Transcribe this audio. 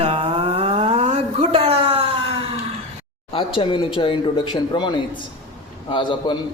घोटाळा. आजच्या मेनूच्या इंट्रोडक्शनप्रमाणेच आज आपण.